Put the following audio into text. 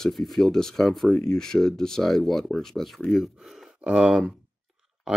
If you feel discomfort, you should decide what works best for you. I